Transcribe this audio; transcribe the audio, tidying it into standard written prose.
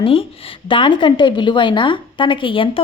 దానికంటే విలువైన తనకి ఎంత.